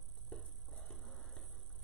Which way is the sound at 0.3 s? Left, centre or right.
Centre.